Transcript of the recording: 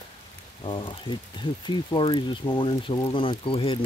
It had a few flurries this morning, so we're going to go ahead and